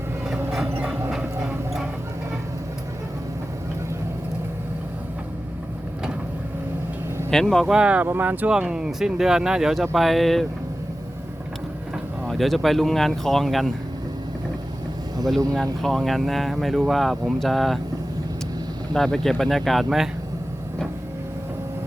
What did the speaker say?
เห็นบอกว่าประมาณช่วงสิ้นเดือนนะ เดี๋ยวจะไป ลุมงานคลองกัน เอาไปลุมงานคลองกันนะ ไม่รู้ว่าผมจะ ได้ไปเก็บบรรยากาศไหม